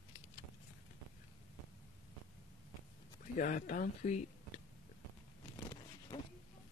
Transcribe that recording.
We got Boundfleet.